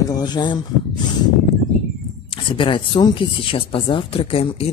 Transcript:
Продолжаем собирать сумки. Сейчас позавтракаем и